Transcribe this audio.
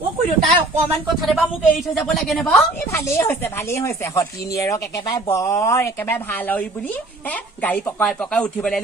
অ খুৰীদেউ, তাই অকমান কথাতে বা মোক এৰি থৈ যাব লাগে নে বাৰু? এই ভালেই হৈছে, ভালেই হৈছে। সতিনীয়েৰক একেবাৰে বৰ একেবাৰে ভাল হয় বুলি হে গাড়ী পকাই পকাই উঠিবলৈ।